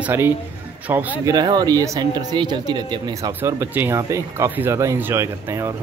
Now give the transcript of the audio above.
सारी शॉप्स वगैरह है और ये सेंटर से ही चलती रहती है अपने हिसाब से, और बच्चे यहाँ पे काफ़ी ज़्यादा इंजॉय करते हैं। और।